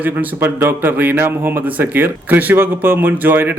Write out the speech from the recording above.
Principal doctor Reena Muhammad Zakir, കൃഷിവകുപ്പ് മുൻ joint.